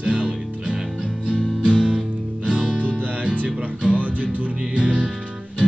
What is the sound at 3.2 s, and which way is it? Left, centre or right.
Music, right.